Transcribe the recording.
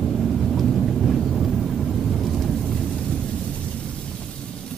(no speech)